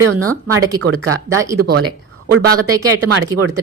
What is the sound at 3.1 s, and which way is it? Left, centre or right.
Speech, right.